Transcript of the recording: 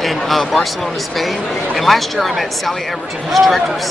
In Barcelona, Spain. And last year I met Sally Everton, who's director of